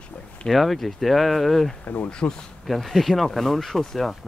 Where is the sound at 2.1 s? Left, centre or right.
Left.